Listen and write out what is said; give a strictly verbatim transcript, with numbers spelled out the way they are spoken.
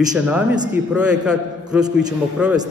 Višenamjenski projekat kroz koji ćemo provesti.